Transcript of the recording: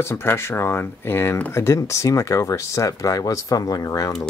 Put some pressure on, and I didn't seem like I overset, but I was fumbling around a